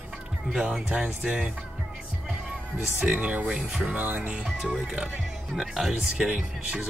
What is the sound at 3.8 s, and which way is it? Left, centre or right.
Music, right.